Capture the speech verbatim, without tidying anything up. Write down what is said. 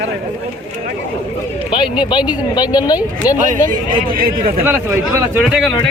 ভাই নে- ভাই নিছেন, ভাই নেন নাই, নেন নেন নেন। দিবাল আছে ভাই, দিবাল আছে, ওটা।